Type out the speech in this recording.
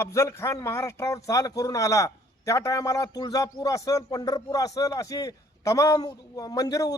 अफजल खान महाराष्ट्रावर चाल करून आला, त्या टायमाला तुळजापूर असेल, पंढरपूर असेल, अशी तमाम मंदिरं.